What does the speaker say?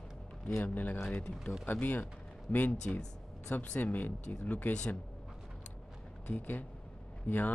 ये हमने लगा दिया टिकटॉक। अभी मेन चीज़, सबसे मेन चीज़ लोकेशन, ठीक है। यहाँ।